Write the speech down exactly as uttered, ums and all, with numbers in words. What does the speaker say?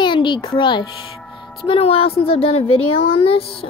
Candy Crush. It's been a while since I've done a video on this.